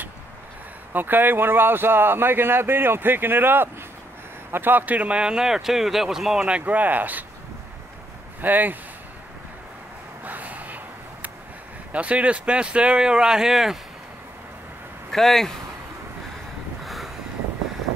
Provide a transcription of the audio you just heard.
Okay, whenever I was making that video and picking it up, I talked to the man there too that was mowing that grass. Hey, y'all see this fenced area right here? Okay.